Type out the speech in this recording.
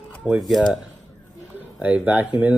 We've got a vacuum in.